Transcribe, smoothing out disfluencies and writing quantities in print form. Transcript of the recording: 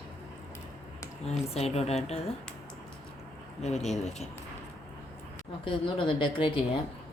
അതിന്റെ സൈഡിലോട്ടായിട്ട് അത് ലെവൽ ചെയ്ത് വെക്കാം. നമുക്ക് ഇതൊന്നുകൂടെ ഒന്ന് ഡെക്കറേറ്റ് ചെയ്യാം.